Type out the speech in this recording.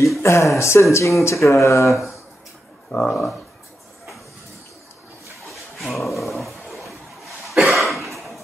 圣经这个。